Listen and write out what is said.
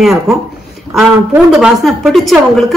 இருக்கும். பூண்டு வாசனை பிடிச்சவங்களுக்கு.